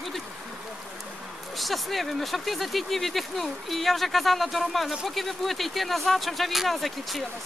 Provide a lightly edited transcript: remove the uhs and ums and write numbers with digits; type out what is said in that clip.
Будуть щасливими, щоб ти за ті дні віддихнув. І я вже казала до Романа, поки ви будете йти назад, щоб вже війна закінчилася.